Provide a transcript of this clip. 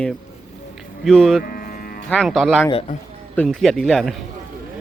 อยู่ ทางตอนล่างก็ตึงเครียดอีกแล้วนะ